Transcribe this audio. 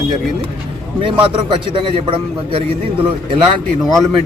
జరిగింది. మేము మాత్రం ఖచ్చితంగా చెప్పడం జరిగింది, ఇందులో ఎలాంటి ఇన్వాల్వ్మెంట్.